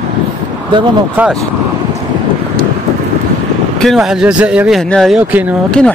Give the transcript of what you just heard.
دابا ما بقاش. كاين واحد الجزائري هنايا وكاين.